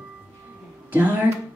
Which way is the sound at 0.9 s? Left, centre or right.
Right.